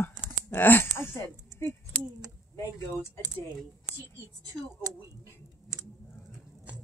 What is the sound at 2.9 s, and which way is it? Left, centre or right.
Speech, right.